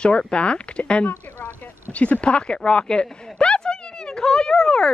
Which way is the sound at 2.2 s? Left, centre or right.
Left.